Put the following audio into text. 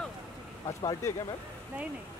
आज पार्टी है क्या मैम? नहीं।